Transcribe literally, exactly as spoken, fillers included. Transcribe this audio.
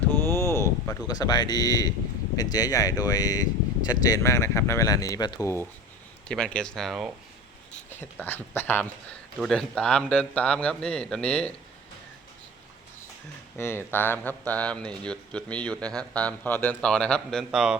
ทูปลาทูก็สบายดี เป็นเจ๊ใหญ่โดยชัดเจนมากนะครับณเวลานี้ปลาทู ที่บ้านเกสต์เฮาส์ ตามตามดูเดินตามเดินตามครับนี่ตอนนี้ นี่ตามครับตามนี่หยุดหยุดมีหยุดนะฮะตามพอเดินต่อนะครับ เดินต่อ